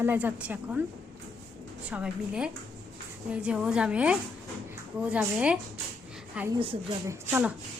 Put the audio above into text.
মেলায় যাচ্ছি এখন সবাই মিলে। এই যে ও যাবে, ও যাবে আর ইউসুফ যাবে। চলো।